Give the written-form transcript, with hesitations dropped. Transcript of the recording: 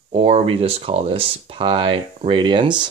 Or we just call this pi radians.